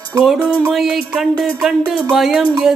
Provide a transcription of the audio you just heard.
கொடுமையை கண்டு கண்டு பயம்.